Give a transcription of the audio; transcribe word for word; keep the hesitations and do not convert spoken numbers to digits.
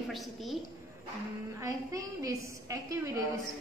University? Mm, I think this activity is.